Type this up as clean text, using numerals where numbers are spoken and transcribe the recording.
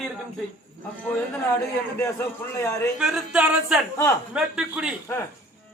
இருக்குன்ட்டு. அப்போ எந்த நாடு, எந்த தேசம், புள்ள யாரு? பெருத்த அரசன் மேட்டுக்குடி.